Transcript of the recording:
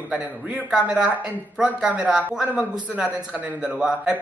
Yung kanyang rear camera and front camera, kung ano mang gusto natin sa kanilang dalawa ay